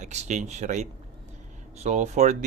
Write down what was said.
Exchange rate. So for